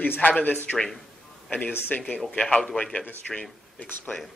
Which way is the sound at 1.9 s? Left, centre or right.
Left.